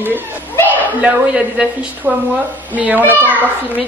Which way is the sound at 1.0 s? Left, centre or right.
Centre.